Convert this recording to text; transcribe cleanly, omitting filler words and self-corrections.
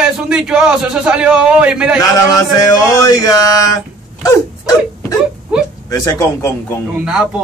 Es un dichoso, eso salió hoy. Mira, nada más se oiga. Ese con. Con Napo.